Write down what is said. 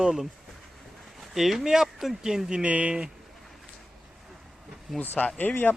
Oğlum. Ev mi yaptın kendine? Musa ev yap.